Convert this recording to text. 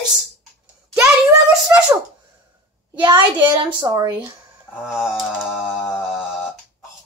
Dad, you have a special! Yeah, I did. I'm sorry.